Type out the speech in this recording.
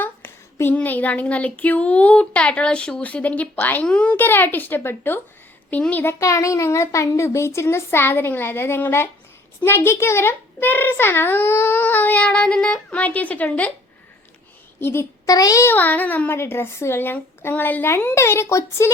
പിന്നെ ഇതാണെങ്കിൽ നല്ല ക്യൂട്ടായിട്ടുള്ള ഷൂസ്. ഇതെനിക്ക് ഭയങ്കരമായിട്ട് ഇഷ്ടപ്പെട്ടു. പിന്നെ ഇതൊക്കെയാണെങ്കിൽ ഞങ്ങൾ പണ്ട് ഉപയോഗിച്ചിരുന്ന സാധനങ്ങൾ. അതായത് ഞങ്ങളുടെ സ്നഗ്ഗിക്ക് പകരം വേറൊരു സാധനം അത് അവിടെ തന്നെ മാറ്റി വെച്ചിട്ടുണ്ട്. ഇതിത്രയുമാണ് നമ്മുടെ ഡ്രസ്സുകൾ. ഞങ്ങൾ രണ്ടുപേര് കൊച്ചിലെ.